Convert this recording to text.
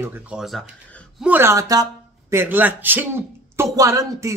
Che cosa? Morata per la 140ª.